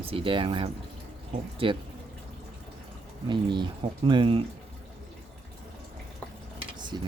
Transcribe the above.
สีแดงนะครับ 67 ไม่มี 61 สี